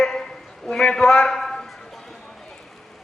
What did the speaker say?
उमेदवार.